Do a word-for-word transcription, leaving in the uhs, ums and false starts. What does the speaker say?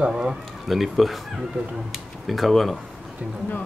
The nipple. Nipple too. Didn't cover or not? Didn't cover. No.